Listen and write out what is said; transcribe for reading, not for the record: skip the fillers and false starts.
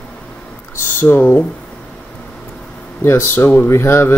So, yes, so what we have